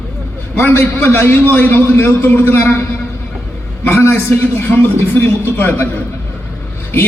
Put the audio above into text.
വേണ്ട, ഇപ്പൊ ലൈവായി നമുക്ക് നേതൃത്വം കൊടുക്കുന്ന ആരാ? മഹാനായ സയ്യിദ് മുഹമ്മദ് ജിഫ്രി മുത്തുക്കോയ തങ്ങൾ. ഈ